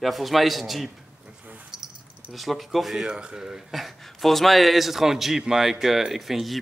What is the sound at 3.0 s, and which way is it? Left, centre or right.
Speech, centre.